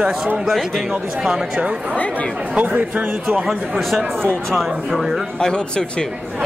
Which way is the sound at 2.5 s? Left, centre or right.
Right.